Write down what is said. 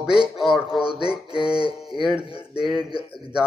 और क्रोधिक के इर्द गिर्द।